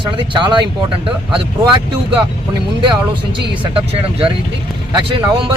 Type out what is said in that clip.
అనేది చాలా ఇంపార్టెంట్. అది ప్రోయాక్టివ్గా కొన్ని ముందే ఆలోచించి ఈ సెటప్ చేయడం జరిగింది. Actually November.